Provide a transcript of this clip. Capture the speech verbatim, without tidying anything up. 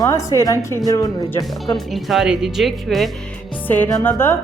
Seyran kendini vurmayacak. Akın intihar edecek ve Seyran'a da.